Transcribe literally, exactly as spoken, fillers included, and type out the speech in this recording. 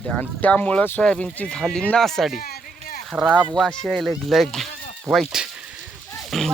आणि त्यामुळं सोयाबीनची झाली नासाडी, खराब वास यायला लय वाईट.